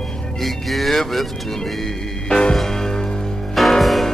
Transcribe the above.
He giveth to me.